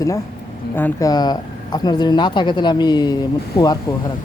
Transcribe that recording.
না এখানকার আপনার যদি না থাকে তাহলে আমি কো আর কো।